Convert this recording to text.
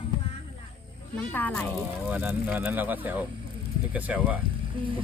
น้ำตาไหล อ๋อวันนั้นเราก็แซวพี่ก็แซวว่า